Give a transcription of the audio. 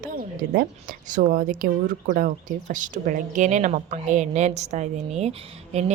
ಒಂದಿದೆ. ಸೊ ಅದಕ್ಕೆ ಊರಿಗೆ ಕೂಡ ಹೋಗ್ತೀವಿ. ಫಸ್ಟು ಬೆಳಗ್ಗೆನೇ ನಮ್ಮ ಅಪ್ಪಂಗೆ ಎಣ್ಣೆ ಹಚ್ತಾ ಇದ್ದೀನಿ. ಎಣ್ಣೆ.